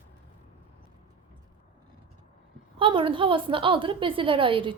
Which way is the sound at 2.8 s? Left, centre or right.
Centre.